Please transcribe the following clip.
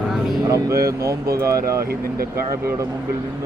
റബ്ബേ, നോമ്പുകാരായി നിന്റെ കഅബയുടെ മുമ്പിൽ നിന്ന്.